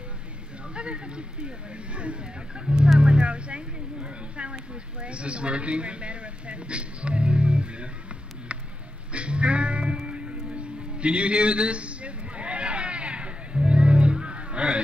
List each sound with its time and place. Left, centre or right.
0.7 s speech: right
3.0 s speech: right
9.1 s music: right